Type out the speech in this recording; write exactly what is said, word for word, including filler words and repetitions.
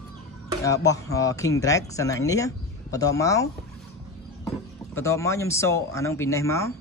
បោះ King Drag សំណាញ់នេះបន្ទាប់មកបន្ទាប់មកខ្ញុំសូកអាហ្នឹងពីនេះមក។